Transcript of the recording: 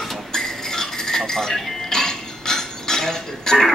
How far? After.